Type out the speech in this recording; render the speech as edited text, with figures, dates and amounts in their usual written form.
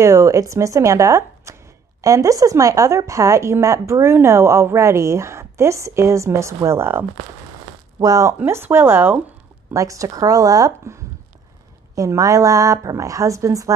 It's Miss Amanda, and this is my other pet. You met Bruno already. This is Miss Willow. Well, Miss Willow likes to curl up in my lap or my husband's lap.